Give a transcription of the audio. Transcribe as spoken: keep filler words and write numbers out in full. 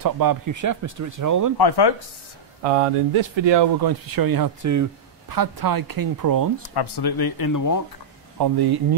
Top barbecue chef, Mister Richard Holden. Hi folks. And in this video we're going to be showing you how to Pad Thai King prawns. Absolutely, in the wok. On the new